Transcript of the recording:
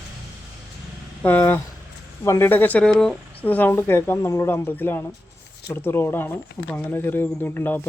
വണ്ടിയുടെയൊക്കെ ചെറിയൊരു സൗണ്ട് കേൾക്കാം. നമ്മളിവിടെ അമ്പലത്തിലാണ്, പുറത്ത് റോഡാണ്. അപ്പോൾ അങ്ങനെ ചെറിയ ബുദ്ധിമുട്ടുണ്ടാകും. അപ്പോൾ.